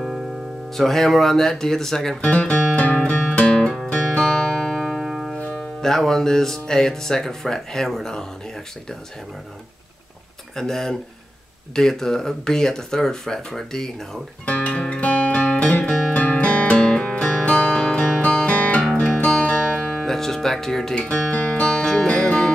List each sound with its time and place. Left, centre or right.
0.7 s speech: centre
2.2 s music: left
3.5 s music: centre
5.4 s music: left
5.8 s speech: centre
10.5 s speech: centre
14.4 s guitar: left
16.1 s music: left
19.1 s guitar: centre
21.0 s music: centre